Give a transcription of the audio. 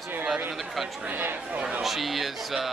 11 in the country. She is.